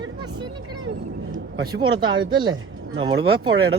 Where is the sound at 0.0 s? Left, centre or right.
Centre.